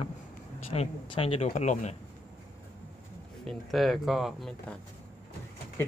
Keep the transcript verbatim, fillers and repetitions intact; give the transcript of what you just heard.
ช่างช่างจะดูพัดลมหน่อย ฟิลเตอร์ก็ไม่ตัด